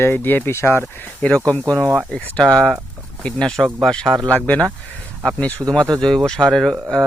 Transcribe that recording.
DAP সার এরকম কোনো extra কীটনাশক বা সার লাগবে না। আপনি শুধুমাত্র জৈব সারের।